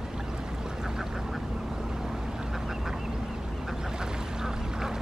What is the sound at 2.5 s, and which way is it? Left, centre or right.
Duck, centre.